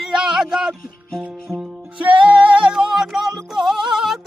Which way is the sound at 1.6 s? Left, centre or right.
Right.